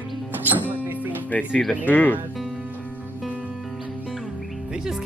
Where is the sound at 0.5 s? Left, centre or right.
Right.